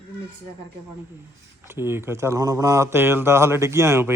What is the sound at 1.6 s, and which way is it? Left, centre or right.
Speech, centre.